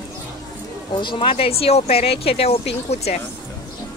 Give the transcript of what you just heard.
O jumătate de zi, o pereche de opincuțe.